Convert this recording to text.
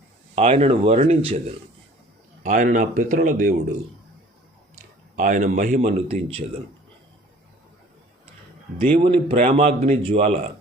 ఆయనను వర్ణించెదను. ఆయన నా పితరుల దేవుడు, ఆయన మహిమ నుతించెదను. దేవుని ప్రేమాగ్ని జ్వాల.